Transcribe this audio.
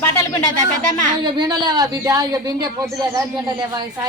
బట్టలు పిండద్దా పెద్దమ్మ? ఇక బిండలేవా బిడ్డ, ఇక బిందె పొద్దులేదా, బిండలేవా?